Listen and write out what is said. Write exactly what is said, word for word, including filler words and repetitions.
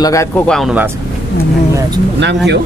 लगायत को को आउनु भएको छ? नाम के हो?